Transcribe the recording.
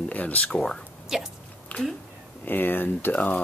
And a score. Yes. Mm-hmm. And